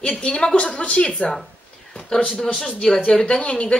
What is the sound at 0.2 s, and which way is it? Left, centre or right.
A woman's voice, left.